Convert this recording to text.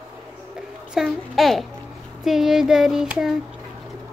Son, eh. Do your dirty son.